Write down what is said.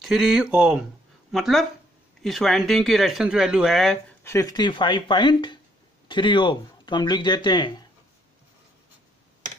ओम। मतलब इस वाइंडिंग की रेजिस्टेंस वैल्यू है 65.3 ओम। तो हम लिख देते हैं।